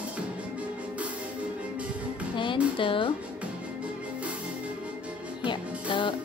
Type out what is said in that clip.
Then the